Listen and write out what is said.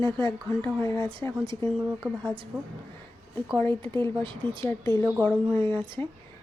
দেখো 1 ঘন্টা হয়ে গেছে, এখন চিকেনগুলোকে ভাজবো। কড়াইতে তেল বসিয়ে দিয়েছি আর তেলও গরম হয়ে গেছে।